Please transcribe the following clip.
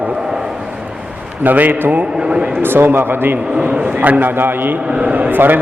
நவைத்து Soma கதீன் an அதாயி.